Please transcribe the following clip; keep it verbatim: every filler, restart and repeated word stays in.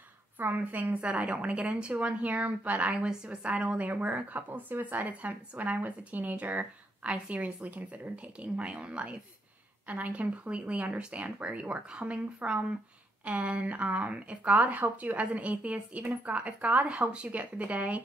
From things that I don't want to get into on here, but I was suicidal. There were a couple suicide attempts when I was a teenager. I seriously considered taking my own life, and I completely understand where you are coming from. And um, if God helped you as an atheist, even if God, if God helps you get through the day,